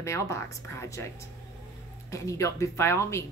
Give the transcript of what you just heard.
Mailbox Project. And you don't, by all means,